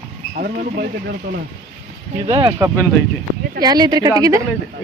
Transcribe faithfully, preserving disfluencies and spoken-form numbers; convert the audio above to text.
ಅದ್ರ ಮೇಲೂ ಬೈಕ್ ಅಡ್ಡಾಡ್ತಾವಲ್ಲ. ಇದ ಕಬ್ಬಿಣದ ಐತಿ. ಎಲ್ಲಿ ಐತ್ರಿ ಕಟ್ಟಿಗಿದ? ಐತಿ.